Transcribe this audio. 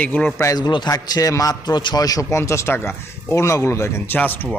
এগুলোর প্রাইসগুলো থাকছে মাত্র 650 টাকা। ওড়নাগুলো দেখেন, জাস্ট।